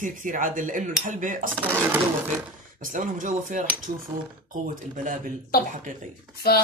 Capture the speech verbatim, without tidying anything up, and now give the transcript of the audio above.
كثير كثير عادل، لأنه الحلبة أصلا مجوفة، بس لو انها مجوفة راح تشوفوا قوة البلابل طبعا. الحقيقية. ف.